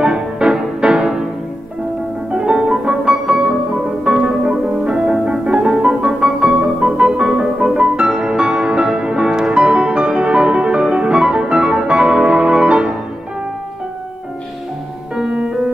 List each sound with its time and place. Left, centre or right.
0.0 s music: centre
2.3 s music: centre
4.3 s music: centre
6.2 s piano: centre
7.9 s music: centre
15.1 s music: centre